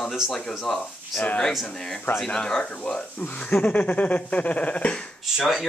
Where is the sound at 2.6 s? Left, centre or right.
Left.